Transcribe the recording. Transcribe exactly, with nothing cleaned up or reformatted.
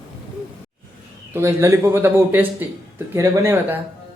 તો guys, lollipop હતા બહુ ટેસ્ટી, તો ઘરે બનાવ્યા હતા.